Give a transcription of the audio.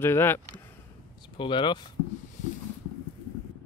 Do that. Just pull that off.